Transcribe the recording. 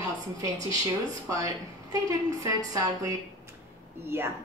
Have some fancy shoes, but they didn't fit, sadly. Yeah.